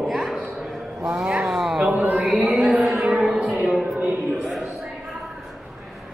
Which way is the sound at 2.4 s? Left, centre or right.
Right.